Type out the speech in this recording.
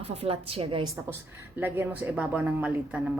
Flat siya, guys. Tapos lagyan mo sa ibabaw ng malita na.